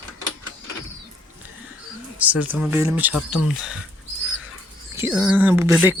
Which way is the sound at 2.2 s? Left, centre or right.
Centre.